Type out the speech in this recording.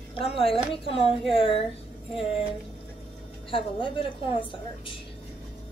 But I'm like, let me come on here and have a little bit of cornstarch.